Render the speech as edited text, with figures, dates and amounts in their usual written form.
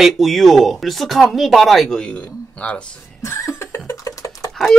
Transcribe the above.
우유 스카 무 봐라 이거. 알았어.